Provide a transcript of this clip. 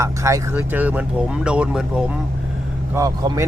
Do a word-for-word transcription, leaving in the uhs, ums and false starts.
ใครเคยเจอเหมือนผม โดนเหมือนผม ก็คอมเมนต์